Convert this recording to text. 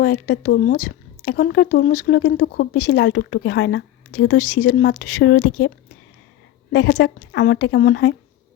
একটা তরমুজ। এখনকার তরমুজগুলো কিন্তু খুব বেশি লাল টুকটুকে হয় না, যেহেতু সিজন মাত্র শুরুর দিকে। দেখা যাক আমারটা কেমন হয়।